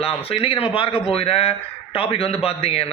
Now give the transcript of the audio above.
so இன்றைக்கி நம்ம பார்க்க போகிற டாபிக் வந்து பார்த்தீங்கன்னா,